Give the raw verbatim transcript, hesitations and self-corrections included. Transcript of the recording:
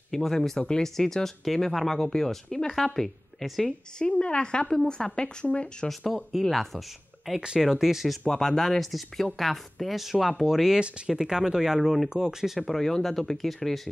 Είμαι ο Θεμιστοκλής Τσίτσος και είμαι φαρμακοποιός. Είμαι happy. Εσύ; Σήμερα, happy μου, θα παίξουμε σωστό ή λάθος. Έξι ερωτήσεις που απαντάνε στις πιο καυτές σου απορίες σχετικά με το υαλουρονικό οξύ σε προϊόντα τοπικής χρήσης.